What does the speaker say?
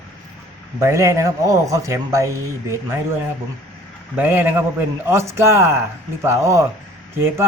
ใบแรกนะครับโอ้เขาแถมใบเบสมาให้ด้วยนะครับผม ใบแรกนะครับก็เป็นออสการ์หรือเปล่าอ้อเคปา